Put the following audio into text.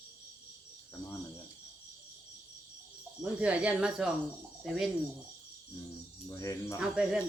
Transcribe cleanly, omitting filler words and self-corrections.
ก็นอนเลย บางเทื่อยันมาส่องแต่เว้น บ่เห็นบ่ เอาไปเฮือน